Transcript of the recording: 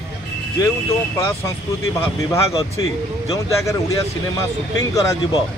ଯେଉଁ ଯେଉଁ କଳା ସଂସ୍କୃତି ବିଭାଗ ଅଛି, ଯେଉଁ ଜାଗାରେ ଓଡ଼ିଆ ସିନେମା ସୁଟିଂ କରାଯିବ।